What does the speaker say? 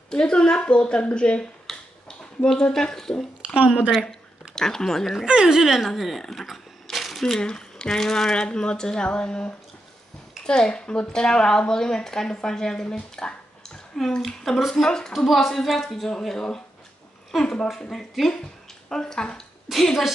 Je to na pol, takže bolo to takto. O, modré. Tak modré. Zelená, zelená, tak. Nie, ja nemám rád moc zelenú. To je buď tráva alebo limetka, dúfam, že je limetka. Tá broskňa, to bola asi z čo som jedol. To bolo všetko. Tri. Počkaj. Ty to.